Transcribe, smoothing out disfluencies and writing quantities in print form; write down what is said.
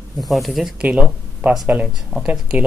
Because it is kilo Pascal inch. Okay, kilo.